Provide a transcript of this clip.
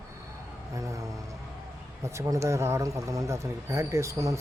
ఆయన రచ్చబండ దగ్గర రావడం, కొంతమంది అతనికి ప్యాంట్ వేసుకోమని.